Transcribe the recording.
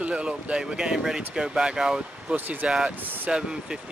A little update, we're getting ready to go back. Our bus is at 7:50.